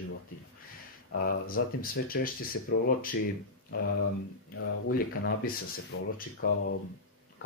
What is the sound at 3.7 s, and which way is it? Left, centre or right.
Speech, left.